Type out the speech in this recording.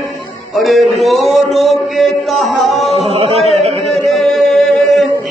अरे रो रो के कहा मेरे।